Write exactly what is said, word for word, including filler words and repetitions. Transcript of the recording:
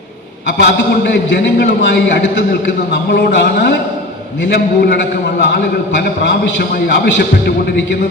അപ്പൊ അതുകൊണ്ട് ജനങ്ങളുമായി അടുത്ത് നിൽക്കുന്ന നമ്മളോടാണ് നിലമ്പൂരടക്കമുള്ള ആളുകൾ പല പ്രാവശ്യമായി ആവശ്യപ്പെട്ടുകൊണ്ടിരിക്കുന്നത്.